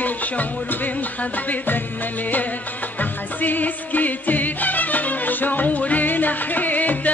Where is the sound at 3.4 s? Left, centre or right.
Left.